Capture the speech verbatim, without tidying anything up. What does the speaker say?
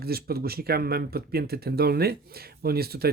Gdyż pod głośnikami mamy podpięty ten dolny, bo on jest tutaj.